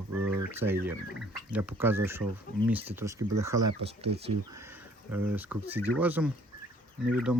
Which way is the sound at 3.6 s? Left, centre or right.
Right.